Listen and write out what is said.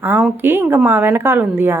ఆమెకి ఇంకా మా వెనకాల ఉంది.